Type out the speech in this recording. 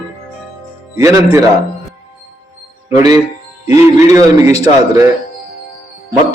ಏನಂತೀರಾ? ನೋಡಿ, ಈ ವಿಡಿಯೋ ನಿಮಗೆ ಇಷ್ಟ ಆದ್ರೆ.